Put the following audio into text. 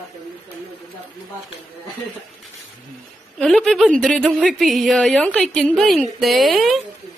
Wala, 500 ang kay Pia. Yang kay Kin 20.